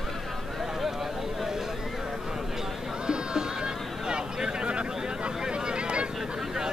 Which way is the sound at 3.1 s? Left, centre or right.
Right.